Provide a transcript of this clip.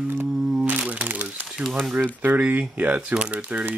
I think it was 230. Yeah, 230.